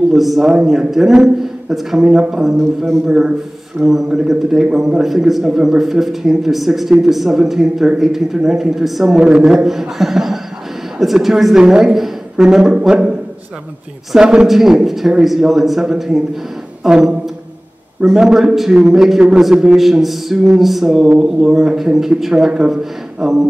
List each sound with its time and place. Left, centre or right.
0.1 s a man's voice: centre
9.2 s a man's voice: centre
9.7 s a man's voice: centre
14.1 s a man's voice: centre